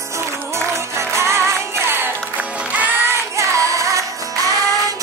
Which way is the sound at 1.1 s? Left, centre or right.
Right.